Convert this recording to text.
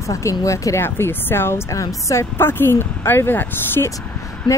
Fucking work it out for yourselves, and I'm so fucking over that shit.